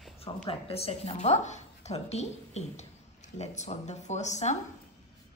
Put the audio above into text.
From practice set number 38. Let's solve the first sum.